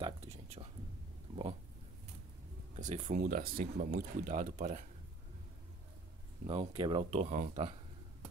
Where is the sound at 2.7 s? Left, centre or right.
Right.